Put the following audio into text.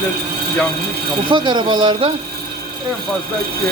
Yanmış. Ufak arabalarda En fazla.